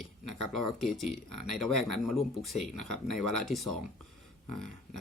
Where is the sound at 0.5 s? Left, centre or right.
Centre.